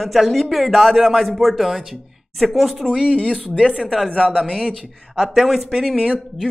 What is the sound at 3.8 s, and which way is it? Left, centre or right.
Speech, centre.